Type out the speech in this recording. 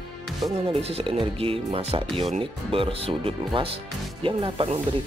Penganalisis energi massa ionik bersudut luas yang dapat memberikan